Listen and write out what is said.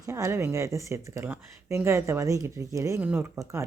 அதில் வெங்காயத்தை சேர்த்துக்கலாம். வெங்காயத்தை வதக்கிட்டு இருக்கையிலே இன்னொரு பக்கம்.